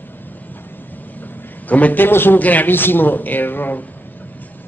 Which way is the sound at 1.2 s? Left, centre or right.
Left.